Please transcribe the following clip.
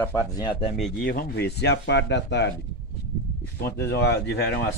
A partezinha até meio-dia, vamos ver. Se a parte da tarde os pontos de verão.